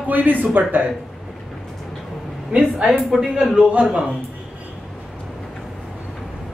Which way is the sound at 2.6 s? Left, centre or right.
Right.